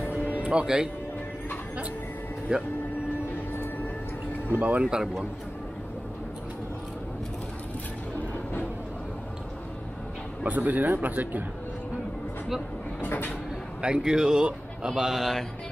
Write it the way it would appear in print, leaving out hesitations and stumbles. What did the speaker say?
Oke. Ya. Di bawah ntar buang. Masukin sini plastiknya. Yuk. Thank you. Bye bye.